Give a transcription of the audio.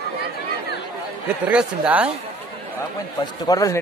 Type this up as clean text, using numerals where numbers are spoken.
ఇది తిరిగేస్తుందా? ఫస్ట్ కూడా.